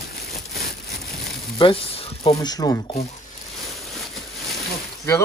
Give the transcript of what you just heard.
Bez pomyślunku. No, wiadomo.